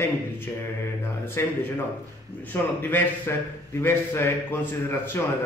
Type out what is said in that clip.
Semplice no, sono diverse considerazioni.